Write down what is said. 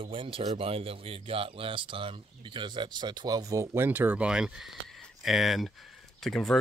The wind turbine that we had got last time, because that's a 12-volt wind turbine, and to convert